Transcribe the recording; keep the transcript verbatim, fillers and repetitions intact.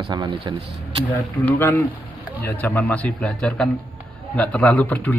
Sama nih Janis. Ya dulu kan ya zaman masih belajar kan nggak terlalu peduli.